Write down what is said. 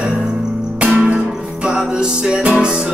Your father said.